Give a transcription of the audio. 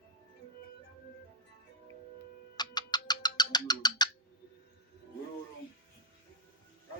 Onurum, gururum.